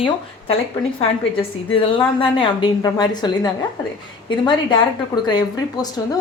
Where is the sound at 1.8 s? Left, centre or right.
Left.